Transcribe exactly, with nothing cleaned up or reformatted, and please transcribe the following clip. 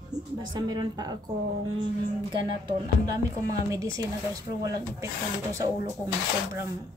Basta meron pa akong Ganaton. Ang dami kong mga medisina, guys, pero walang epekto dito sa ulo ko. Sobrang